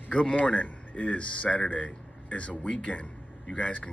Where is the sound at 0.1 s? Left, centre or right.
Left.